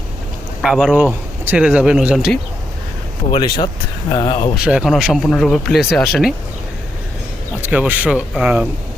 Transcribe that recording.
আবারও ছেড়ে যাবে নৌযানটি পূবালী 7। অবশ্য এখনও সম্পূর্ণরূপে প্লেসে আসেনি। আজকে অবশ্য।